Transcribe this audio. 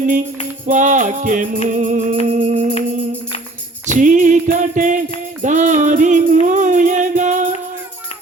వాక్యము. చీకటే దారి మూయగా.